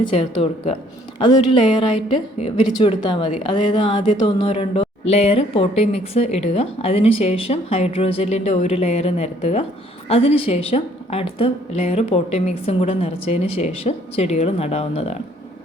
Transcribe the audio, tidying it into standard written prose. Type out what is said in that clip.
ചേർത്ത് കൊടുക്കുക. അതൊരു ലെയറായിട്ട് വിരിച്ചു കൊടുത്താൽ മതി. അതായത് ആദ്യത്തെ ഒന്നോ രണ്ടോ ലെയർ പോട്ടി മിക്സ് ഇടുക. അതിനുശേഷം ഹൈഡ്രോജെല്ലിന്റെ ഒരു ലെയർ നിരത്തുക. അതിനുശേഷം അടുത്ത ലെയർ പോട്ടി മിക്സും കൂടെ നിറച്ചതിന് ശേഷം ചെടികൾ നടാവുന്നതാണ്.